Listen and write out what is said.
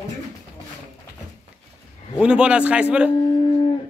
Uni bolasi qaysi biri?